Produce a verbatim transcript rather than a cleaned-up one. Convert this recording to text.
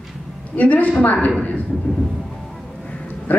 इन्द्रेश कुमारले भनेको।